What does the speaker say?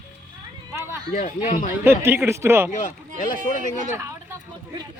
இங்க இங்க வாம்மா, இங்க வா. டீ குடிச்சிட்டு வா. இங்க வா. எல்லா ஸ்டூடெண்ட் இங்க வந்து.